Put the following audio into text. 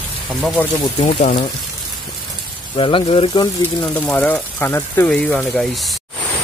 സംഭവം കുറച്ച് ബുദ്ധിമുട്ടാണ്. വെള്ളം കയറിക്കൊണ്ടിരിക്കുന്നുണ്ട്. മഴ കനത്ത് പെയ്യുകയാണ് ഗൈസ്.